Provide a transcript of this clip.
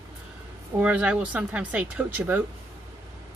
Or as I will sometimes say, tote your boat.